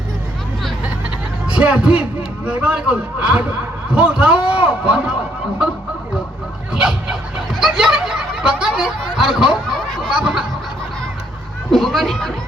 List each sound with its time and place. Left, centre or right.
1.5 s a man's voice: centre
6.7 s dog: centre
7.6 s snicker: centre
9.1 s a man's voice: centre
11.7 s speech: centre